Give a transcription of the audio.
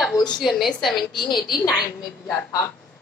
Lavoisier ने 1789 में दिया था।